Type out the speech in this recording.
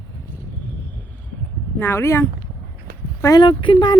หนาวหรือยัง ไปเราขึ้นบ้าน